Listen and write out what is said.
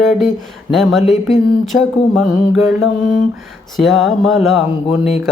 నెమలి పించకు మంగళం. శ్యామలాంగుని.